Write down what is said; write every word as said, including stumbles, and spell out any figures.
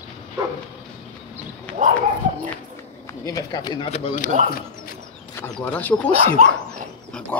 Ninguém vai ficar vendo nada balangando comigo. Agora acho que eu consigo. Agora.